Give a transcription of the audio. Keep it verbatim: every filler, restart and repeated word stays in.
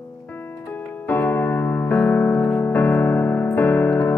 (no speech)